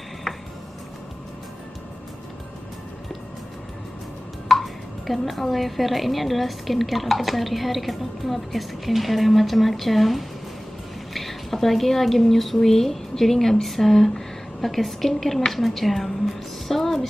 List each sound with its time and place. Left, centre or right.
4.5 s speech: centre